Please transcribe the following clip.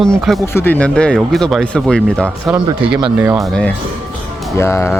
칼국수도 있는데 여기도 맛있어 보입니다. 사람들 되게 많네요, 안에. 이야.